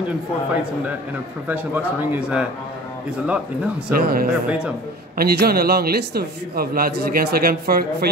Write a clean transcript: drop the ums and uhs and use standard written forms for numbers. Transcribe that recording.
104 fights in a professional boxing ring is a lot, you know. So fair play to him. And you join a long list of lads against, like, and for